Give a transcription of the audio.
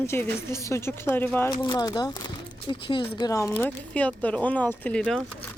Cevizli sucukları var. Bunlar da 200 gramlık. Fiyatları 16 lira.